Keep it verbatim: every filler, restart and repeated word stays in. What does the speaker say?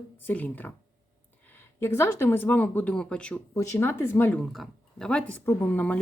циліндра. Як завжди, ми з вами будемо починати з малюнка. Давайте спробуємо намалювати.